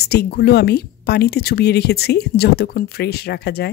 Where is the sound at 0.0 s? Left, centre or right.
Left.